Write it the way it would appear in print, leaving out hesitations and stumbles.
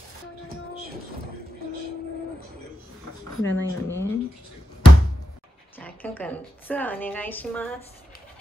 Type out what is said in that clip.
いらないのね。じゃあ、きゅんくん、ツアーお願いします。